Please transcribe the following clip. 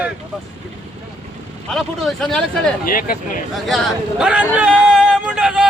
मला फोटो. एकच मिनिट. धनंजय मुंडे.